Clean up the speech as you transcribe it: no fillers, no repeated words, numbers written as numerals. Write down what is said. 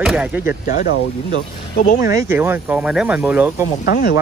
Gà chở vịt chở đồ gì cũng được, có bốn mươi mấy triệu thôi. Còn mà nếu mà mùa lựa con 1 tấn thì qua.